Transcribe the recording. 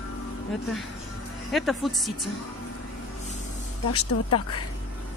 Это Food City. Так что вот так.